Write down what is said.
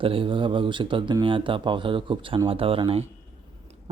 तर हे बघा, बघू शकता तुम्ही, आता पावसाचं खूप छान वातावरण आहे.